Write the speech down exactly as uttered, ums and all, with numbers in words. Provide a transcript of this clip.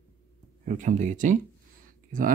이렇게 하면 되겠지. 그래서.